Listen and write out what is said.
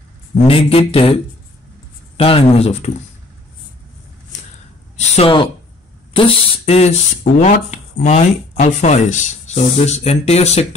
negative tan inverse of 2. So this is what my alpha is. So this entire sector.